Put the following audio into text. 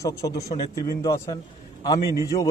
সদস্য নেতৃবৃন্দ আছেন, আমি নিজেও।